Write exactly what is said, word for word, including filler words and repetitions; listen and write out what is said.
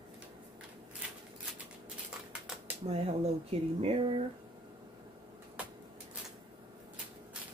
My Hello Kitty mirror.